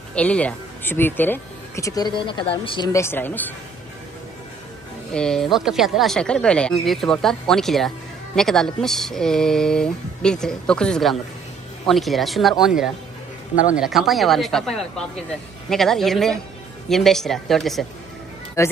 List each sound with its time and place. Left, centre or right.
0.1 s speech: centre
5.1 s speech: centre
18.6 s speech: centre